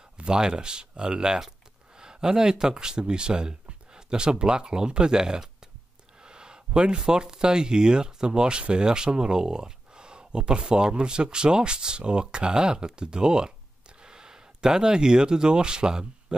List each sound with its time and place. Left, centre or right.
0.2 s speech: centre